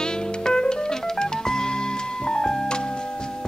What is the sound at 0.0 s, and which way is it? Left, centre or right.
Music, left.